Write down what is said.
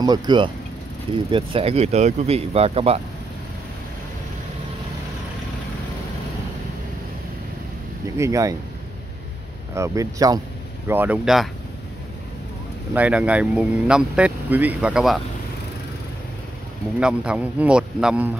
Mở cửa thì Việt sẽ gửi tới quý vị và các bạn những hình ảnh ở bên trong Gò Đống Đa. Hôm nay là ngày mùng 5 Tết quý vị và các bạn, mùng 5 tháng 1 năm.